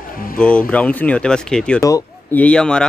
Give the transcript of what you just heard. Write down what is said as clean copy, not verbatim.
वो ग्राउंड्स नहीं होते, बस खेती होती। तो यही हमारा।